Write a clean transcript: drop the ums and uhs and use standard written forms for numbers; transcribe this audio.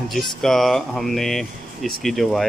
जिसका हमने इसकी जो वायर।